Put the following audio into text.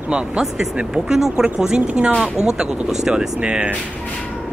まずですね、僕のこれ個人的な思ったこととしてはですね、